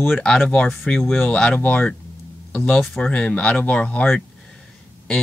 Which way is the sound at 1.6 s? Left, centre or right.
Left.